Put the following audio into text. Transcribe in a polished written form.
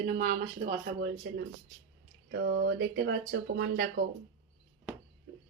মা আমার সাথে কথা বলছে না। তো দেখতে পাচ্ছ, প্রমাণ দেখো।